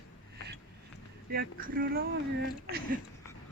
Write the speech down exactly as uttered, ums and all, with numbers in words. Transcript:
Jak królowie.